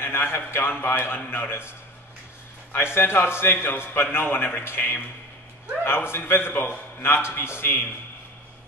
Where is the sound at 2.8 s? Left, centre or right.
Left.